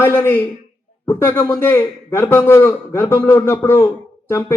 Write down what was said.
అమ్మాయిలని పుట్టక ముందే గర్భంలో ఉన్నప్పుడు చంపే.